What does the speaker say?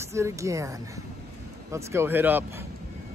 It again. Let's go hit up.